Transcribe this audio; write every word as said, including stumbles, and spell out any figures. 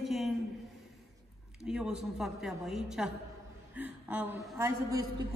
Eu o să-mi fac treaba aici. Hai să vă explic.